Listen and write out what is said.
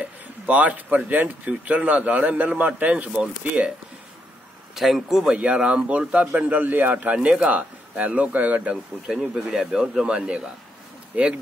Past present future ना जाने, मिलमा tense बोलती है। Thank you भैया राम बोलता, बंडल लिया 8 आने का। हेलो कहेगा ढंग पूछे नहीं, बिगड़िया ब्योंत जमाने का। एक।